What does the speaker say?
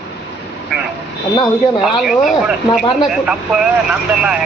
ಅಣ್ಣ ಹೋಗ್ಯಾನ ಅಲ್ಲೋ, ನಾ ಬಾರ್ನಾಗ. ತಪ್ಪ ನಮ್ದಲ್ಲ.